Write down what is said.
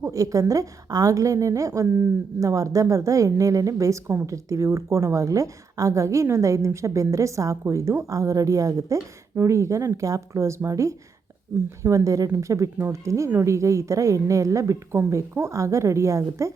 ಏಕೆಂದರೆ ಆಗಲೇ ಒಂದು ನಾವು ಅರ್ಧಂಬರ್ಧ ಎಣ್ಣೆಲೇ ಬೇಯಿಸ್ಕೊಂಬಿಟ್ಟಿರ್ತೀವಿ ಹುರ್ಕೊಳೋವಾಗಲೇ. ಹಾಗಾಗಿ ಇನ್ನೊಂದು 5 ನಿಮಿಷ ಬೆಂದರೆ ಸಾಕು, ಇದು ಆಗ ರೆಡಿ ಆಗುತ್ತೆ. ನೋಡಿ, ಈಗ ನಾನು ಕ್ಯಾಪ್ ಕ್ಲೋಸ್ ಮಾಡಿ ಒಂದೆರಡು ನಿಮಿಷ ಬಿಟ್ಟು ನೋಡ್ತೀನಿ. ನೋಡಿ, ಈಗ ಈ ಥರ ಎಣ್ಣೆ ಎಲ್ಲ ಬಿಟ್ಕೊಬೇಕು, ಆಗ ರೆಡಿ ಆಗುತ್ತೆ.